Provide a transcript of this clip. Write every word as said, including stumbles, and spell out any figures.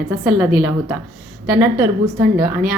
सल्ला दिला होता. त्यांना टरबूज थंड आणि.